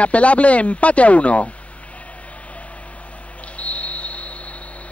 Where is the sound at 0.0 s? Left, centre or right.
Left.